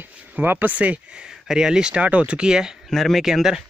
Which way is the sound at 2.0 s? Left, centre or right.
Right.